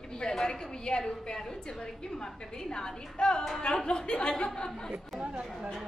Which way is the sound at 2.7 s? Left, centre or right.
Centre.